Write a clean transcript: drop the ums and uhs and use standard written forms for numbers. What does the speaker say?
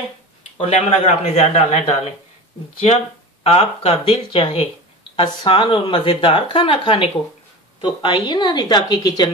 और लेमन अगर आपने ज़्यादा डालना है डालें। जब आपका दिल चाहे आसान और मज़ेदार खाना खाने को तो आइए ना रिदा के किचन।